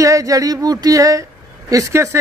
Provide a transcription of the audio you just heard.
है, जड़ी बूटी है। इसके।